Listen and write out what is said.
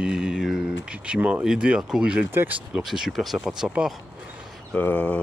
m'a aidé à corriger le texte, donc c'est super sympa de sa part.